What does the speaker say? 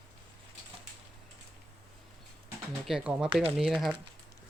แกะกล่องมาเป็นแบบนี้นะครับ